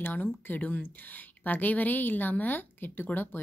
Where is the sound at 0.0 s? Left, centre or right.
Left.